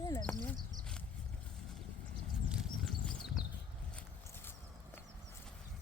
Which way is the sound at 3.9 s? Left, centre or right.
Centre.